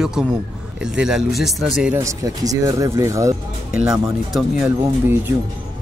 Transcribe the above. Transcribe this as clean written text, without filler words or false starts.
Como el de las luces traseras, que aquí se ve reflejado en la manito mía del bombillo.